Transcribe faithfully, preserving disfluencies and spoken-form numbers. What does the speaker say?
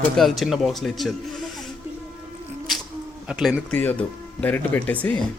లేకపోతే అది చిన్న బాక్స్లో ఇచ్చేది. అట్లా ఎందుకు తీయొద్దు, డైరెక్ట్ పెట్టేసి.